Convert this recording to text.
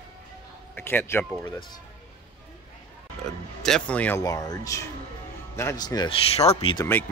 I can't jump over this. Definitely a large. Now I just need a Sharpie to make